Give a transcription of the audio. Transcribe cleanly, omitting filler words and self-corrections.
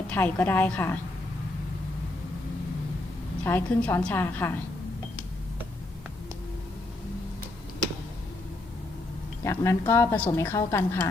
ไทยก็ได้ค่ะ ใช้ครึ่งช้อนชาค่ะ จากนั้นก็ผสมให้เข้ากันค่ะ